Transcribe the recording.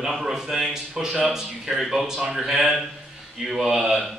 Number of things, push-ups, you carry boats on your head, you